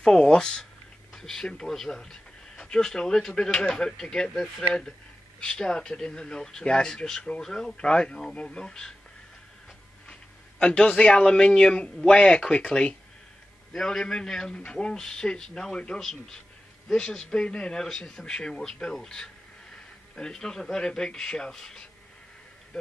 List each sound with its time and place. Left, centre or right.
0.0 s speech: centre
10.6 s speech: centre